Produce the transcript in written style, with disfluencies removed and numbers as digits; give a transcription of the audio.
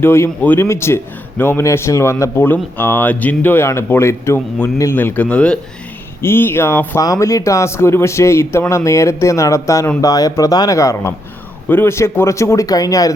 ജിന്റോയും ഒരുമിച്ച് നോമിനേഷനിൽ വന്നപ്പോഴും ജിന്റോയാണ് ഇപ്പോൾ ഏറ്റവും മുന്നിൽ നിൽക്കുന്നത്. ഈ ഫാമിലി ടാസ്ക് ഒരുപക്ഷെ ഇത്തവണ നേരത്തെ നടത്താനുണ്ടായ പ്രധാന കാരണം ഒരുപക്ഷെ കുറച്ചുകൂടി കഴിഞ്ഞായിരുന്നു.